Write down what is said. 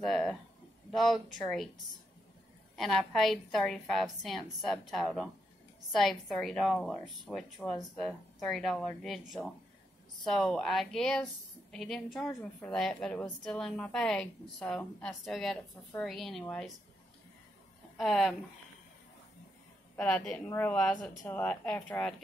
The dog treats, and I paid 35 cents subtotal, saved $3, which was the $3 digital. So I guess he didn't charge me for that, but it was still in my bag, so I still got it for free anyways. But I didn't realize it till after I'd